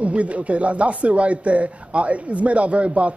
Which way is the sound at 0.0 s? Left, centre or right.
Right.